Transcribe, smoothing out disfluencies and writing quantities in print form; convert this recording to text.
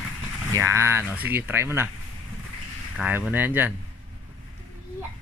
Yan. O, sige, try mo na. Kaya mo na yan dyan.